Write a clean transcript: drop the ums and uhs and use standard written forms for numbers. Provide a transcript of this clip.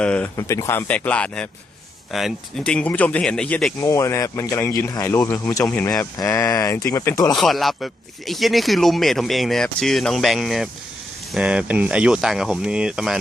มันเป็นความแปลกประหลาดนะครับ จริงๆคุณผู้ชมจะเห็นไอ้เหี้ยเด็กโง่นะครับมันกำลังยืนถ่ายรูปคุณผู้ชมเห็นไหมครับจริงๆมันเป็นตัวละครลับแบบไอ้เหี้ยนี่คือ roommate ผมเองนะครับชื่อน้องแบงค์นะครับ เป็นอายุต่างกับผมนี่ประมาณ